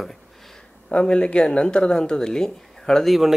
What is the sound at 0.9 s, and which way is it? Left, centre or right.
A man's voice, left.